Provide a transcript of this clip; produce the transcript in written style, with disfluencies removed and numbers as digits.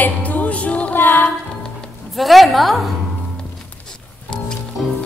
Toujours là. Vraiment?